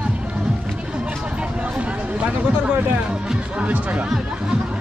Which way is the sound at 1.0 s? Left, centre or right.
Right.